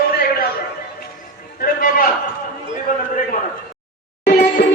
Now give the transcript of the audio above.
इकडे आता. शरद बाबा, तुम्ही पण नंतर एक म्हणा.